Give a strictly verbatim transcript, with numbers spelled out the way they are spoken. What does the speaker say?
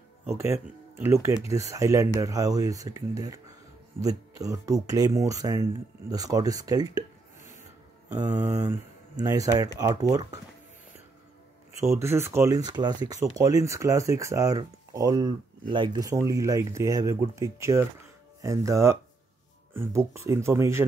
Okay, look at this Highlander, how he is sitting there with uh, two claymores and the Scottish kilt. Uh, nice art artwork. So this is Collins Classics. So Collins Classics are all like this only, like they have a good picture and the books information.